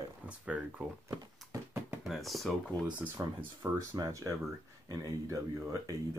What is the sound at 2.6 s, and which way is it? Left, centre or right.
Speech, centre.